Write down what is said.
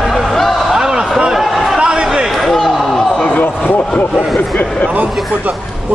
Ajmo, nastavi, nastavi bre! A on ti je kod.